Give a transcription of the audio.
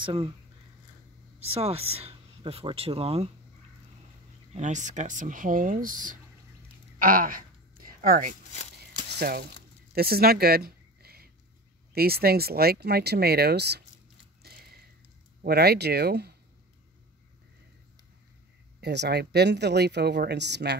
Some sauce before too long. And I got some holes. Ah, all right. So this is not good. These things like my tomatoes. What I do is I bend the leaf over and smash.